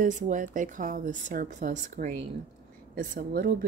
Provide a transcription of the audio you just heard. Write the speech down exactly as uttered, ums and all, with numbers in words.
This is what they call the surplus green. It's a little bit.